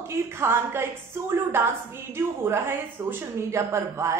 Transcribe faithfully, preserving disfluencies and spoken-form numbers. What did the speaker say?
तौकीर खान का एक solo dance video हो रहा है सोशल मीडिया पर वायरल।